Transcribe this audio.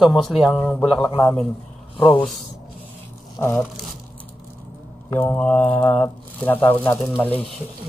Ito mostly ang bulaklak namin, rose, at yung tinatawag natin Malaysia.